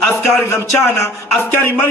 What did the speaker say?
Askari za mchana, askari mbali.